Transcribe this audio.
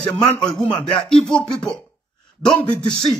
It's a man or a woman. They are evil people. Don't be deceived.